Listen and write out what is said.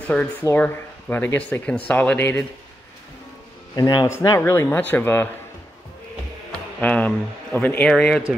Third floor, but I guess they consolidated. And now it's not really much of an area to